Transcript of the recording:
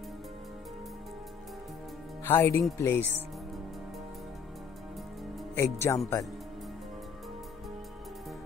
Hiding place. Example.